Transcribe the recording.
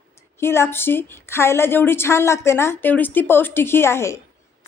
ही लापशी खायला जेवढी छान लागते ना तेवढीच ती पौष्टिकही आहे.